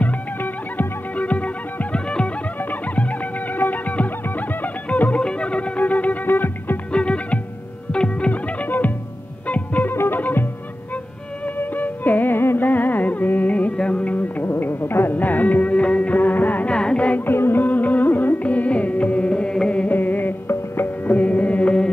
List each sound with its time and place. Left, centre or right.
0.0 s music: left
2.7 s music: left
6.2 s music: left
6.9 s music: left
8.3 s music: left
9.9 s music: left
11.4 s music: left
14.1 s music: left
15.1 s music: left
16.6 s music: centre
17.3 s music: left
17.6 s music: left; by 19.7 s centre
19.9 s music: left
21.0 s music: left